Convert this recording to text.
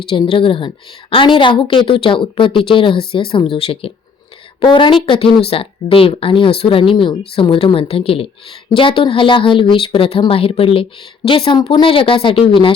चंद्रग्रहण आणि राहू केतूच्या उत्पत्तीचे रहस्य समजू शकेल. पौराणिक कथेनुसार देव आणि असुरांनी मिळून समुद्र मंथन केले, ज्यातून हलाहल विष प्रथम बाहेर पडले, जे संपूर्ण जगासाठी विनाश.